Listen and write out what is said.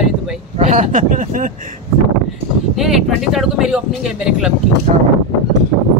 Dubai. नहीं, 23 को मेरी ओपनिंग है मेरे क्लब की।